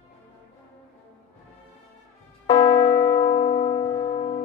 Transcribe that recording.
(no speech)